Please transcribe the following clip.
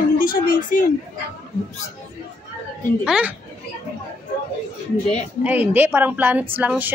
Hindi siya basin. Hindi. Ano? Hindi. Ay, hindi. Parang plants lang siya.